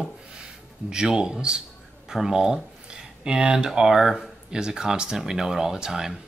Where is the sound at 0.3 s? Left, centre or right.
Centre.